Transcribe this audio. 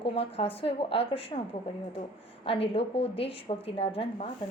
લોકોમાં ખાસો એવો આકર્ષણ ઊભો કર્યો હતો અને લોકો દેશભક્તિના રંગમાં.